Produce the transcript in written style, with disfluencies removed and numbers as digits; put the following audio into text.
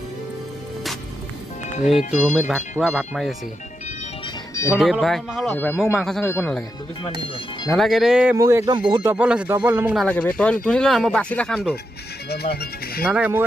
এইটো ৰুমত ভাত, পূৰা ভাত মাৰি আছে। দেৱ ভাই, দেৱ ভাই, মোক মাংস চাংস একো নালাগে। নালাগে ৰে মোক, একদম বহুত ডবল হৈছে, ডবল মোক নালাগে বে। তই তুলি ল, মই বাচিলে খামতো। নালাগে মোক।